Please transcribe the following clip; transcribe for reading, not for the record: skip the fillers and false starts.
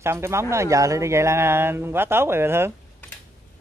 Xong cái móng đó giờ thì như vậy là quá tốt rồi Thương.